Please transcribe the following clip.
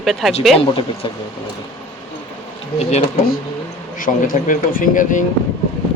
থাকবে। কম্বো টাইপের থাকবে এরকম। এই যে এরকম সঙ্গে থাকবে এরকম ফিঙ্গার রিং।